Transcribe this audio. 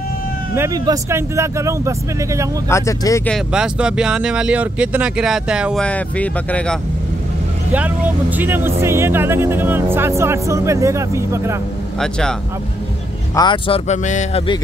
मैं भी बस का इंतजार कर रहा हूँ, बस में लेके जाऊंगा। अच्छा ठीक है, बस तो अभी आने वाली है। और कितना किराया तय हुआ है फी बकरे का? यार वो मुंशी ने मुझसे ये कहा था कि तकरीबन 700-800 रुपये लेगा फी बकरा। अच्छा, अब 800 रुपये में अभी।